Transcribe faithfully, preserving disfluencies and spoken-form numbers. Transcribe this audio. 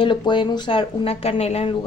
Lo pueden usar una canela en lugar.